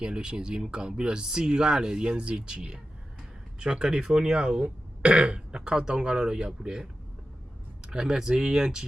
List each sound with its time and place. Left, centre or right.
0.0 s speech: centre